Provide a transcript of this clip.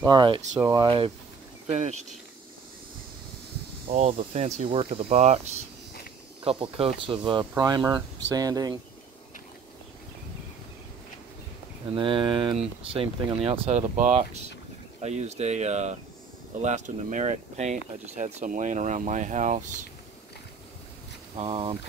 Alright, so I've finished all the fancy work of the box. A couple coats of primer, sanding, and then same thing on the outside of the box. I used a elastomeric paint. I just had some laying around my house.